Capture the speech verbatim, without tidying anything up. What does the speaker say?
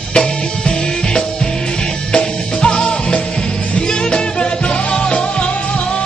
Oh, you never go.